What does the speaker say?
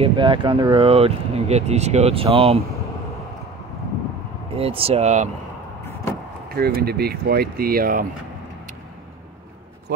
Get back on the road and get these goats home. It's proving to be quite the